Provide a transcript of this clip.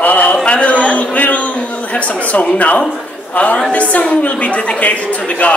We will have some song now. This song will be dedicated to the guy.